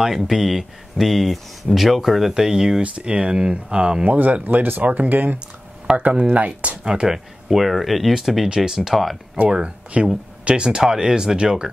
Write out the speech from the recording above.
Might be the Joker that they used in, what was that latest Arkham game? Arkham Knight. Okay, where it used to be Jason Todd, or Jason Todd is the Joker.